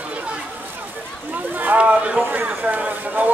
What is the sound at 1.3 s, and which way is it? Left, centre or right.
Boat, right.